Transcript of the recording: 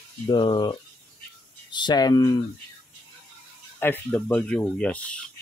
The same FW, yes.